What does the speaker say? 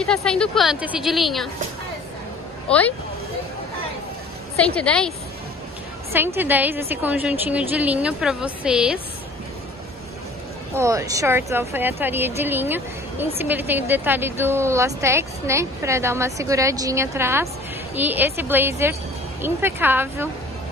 E tá saindo quanto esse de linho? Oi? 110? 110 esse conjuntinho de linho pra vocês. Ó, shorts alfaiataria de linho. Em cima ele tem o detalhe do lastex, né? Pra dar uma seguradinha atrás. E esse blazer impecável.